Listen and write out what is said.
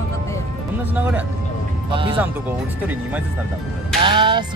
同じ流れやね。まあ、ピザのとこ俺一人2枚ずつ食べたんだ。あ。